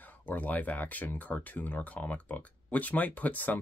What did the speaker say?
or live-action cartoon or comic book, which might put some